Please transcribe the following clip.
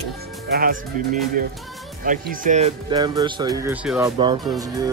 That has to be medium. Like he said, Denver, so you're gonna see a lot of Broncos gear.